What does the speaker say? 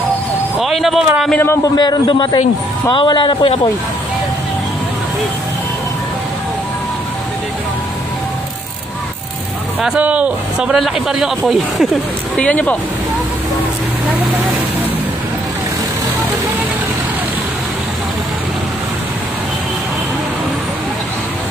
Okay na po, marami naman bumberong dumating. Mawawala na po yung apoy. Kaso, sobrang laki pa rin yung apoy. Tingnan niyo po.